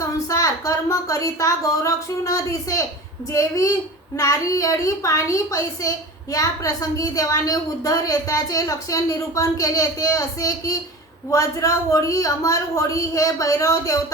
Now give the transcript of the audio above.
संसार कर्म करिता गोरक्षू न दिसे, जेवी नारियळी पाणी पैसे. या प्रसंगी देवाने उद्धरेताचे लक्षण निरूपण केले, ते असे की वज्र होडी, अमर होडी हे भैरव देवता.